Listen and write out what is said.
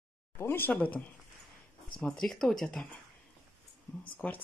Помнишь об этом? Смотри, кто у тебя там. Скворцы.